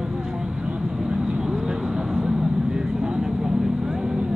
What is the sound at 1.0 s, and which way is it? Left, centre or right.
Vehicle, right.